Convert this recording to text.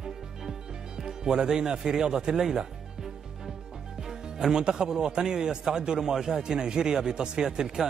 ولدينا في رياضة الليلة: المنتخب الوطني يستعد لمواجهة نيجيريا بتصفية الكان.